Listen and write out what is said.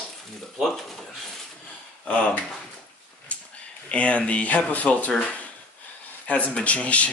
I need the plug plugged in. And the HEPA filter hasn't been changed.